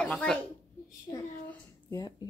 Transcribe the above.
My foot. Yep.